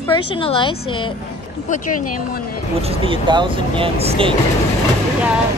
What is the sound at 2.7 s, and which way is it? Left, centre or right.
Speech, right.